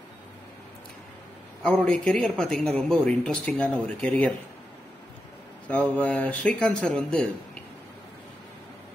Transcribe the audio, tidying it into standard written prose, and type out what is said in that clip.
அவருடைய கெரியர் பார்த்தீங்கன்னா ரொம்ப ஒரு இன்ட்ரெஸ்டிங்கான ஒரு கெரியர். ஸ்ரீகாந்த் சார் வந்து